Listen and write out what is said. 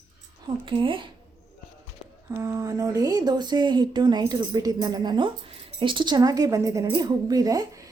Okay, ನೋಡಿ, ದೋಸೆ ಹಿಟ್ಟು night ರುಬ್ಬಿಟ್ಟಿದ್ನಲ್ಲ ನಾನು, ಎಷ್ಟು ಚೆನ್ನಾಗಿ ಬಂದಿದೆ ನೋಡಿ, ಹುಬ್ಬಿದೆ.